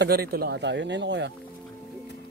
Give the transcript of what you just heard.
Taga rito lang ata yun. Ayun kuya.